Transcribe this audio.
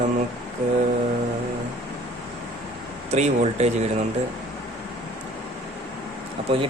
നമുക്ക് 3 വോൾട്ടേജ് വരുന്നുണ്ട്. അപ്പോൾ ഈ